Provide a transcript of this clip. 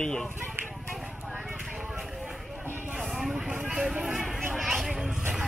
Gì?